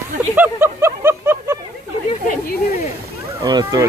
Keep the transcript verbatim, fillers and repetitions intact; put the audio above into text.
You do it, you do it. I'm gonna throw it.